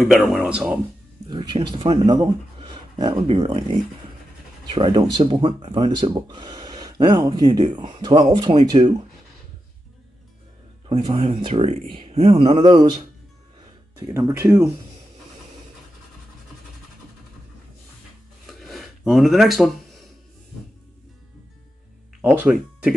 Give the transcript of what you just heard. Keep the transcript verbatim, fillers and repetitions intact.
We better win on some of them. Is there a chance to find another one? That would be really neat. That's right, I don't Sybil hunt, I find a Sybil. Now, what can you do? twelve, twenty-two, twenty-five, and three. Well, none of those. Ticket number two. On to the next one. Also a ticket.